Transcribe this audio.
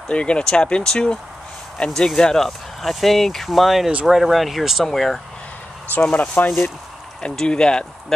that you're going to tap into and dig that up. I think mine is right around here somewhere, so I'm going to find it and do that.